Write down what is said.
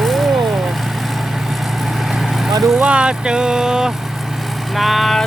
มาดูว่าเจอ นา